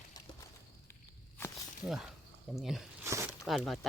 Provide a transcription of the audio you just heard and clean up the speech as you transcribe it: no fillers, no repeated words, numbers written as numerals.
เออจะแม่นบ้านว่าต